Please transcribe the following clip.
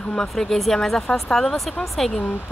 Uma freguesia mais afastada você consegue um